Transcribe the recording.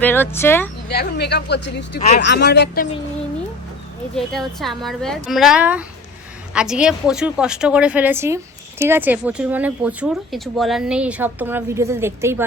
বেরোচ্ছে, এখন মেকআপ করছে, লিপস্টিক। আর আমার ব্যাগটা আমি নিয়ে নিই, এই যে এটা হচ্ছে আমার ব্যাগ। আমরা আজকে প্রচুর কষ্ট করে ফেলেছি, ঠিক আছে, প্রচুর মানে প্রচুর, কিছু বলার নেই, সব তোমরা ভিডিওতে দেখতেই পারো।